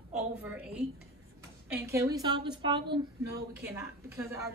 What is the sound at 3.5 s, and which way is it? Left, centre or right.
Speech, centre.